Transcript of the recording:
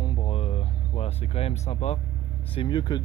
Voilà, c'est quand même sympa. C'est mieux que